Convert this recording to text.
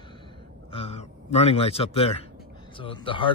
Running lights up there. So the heart